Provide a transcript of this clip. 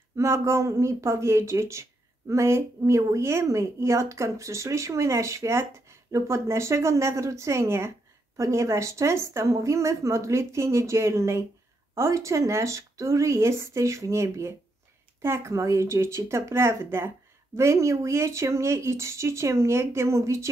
Mogą mi powiedzieć, my miłujemy i odkąd przyszliśmy na świat lub od naszego nawrócenia, ponieważ często mówimy w modlitwie niedzielnej: Ojcze nasz, który jesteś w niebie. Tak, moje dzieci, to prawda. Wy miłujecie mnie i czcicie mnie, gdy mówicie